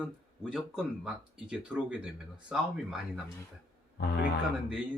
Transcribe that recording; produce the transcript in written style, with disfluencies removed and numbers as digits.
무조건 막 이게 들어오게 되면 싸움이 많이 납니다. 그러니까는 내.